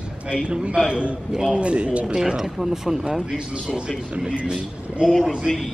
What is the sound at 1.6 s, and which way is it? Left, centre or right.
Speech, right.